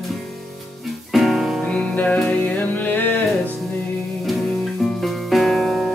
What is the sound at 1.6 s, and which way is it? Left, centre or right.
Music, left.